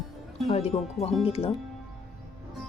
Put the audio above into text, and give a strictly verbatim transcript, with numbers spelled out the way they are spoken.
हळदी कुंकू वाहून घेतलं.